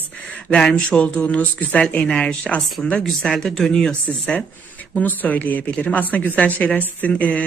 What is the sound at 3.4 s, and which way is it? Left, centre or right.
Speech, centre.